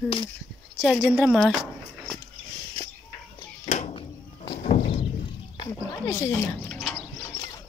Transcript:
चल जिंदरा मार। मार इसे जिंदरा।